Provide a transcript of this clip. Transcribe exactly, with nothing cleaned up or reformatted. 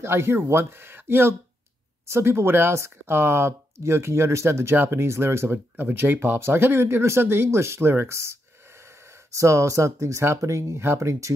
I hear one, you know, some people would ask, uh, you know, can you understand the Japanese lyrics of a of a J-pop song? I can't even understand the English lyrics. So something's happening, happening to.